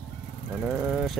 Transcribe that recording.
No na.